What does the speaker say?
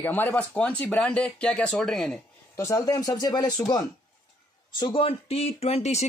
हमारे पास कौन सी ब्रांड है, क्या क्या सोल्डरिंग है। तो चलते हैं हम सबसे पहले सुगोन T26।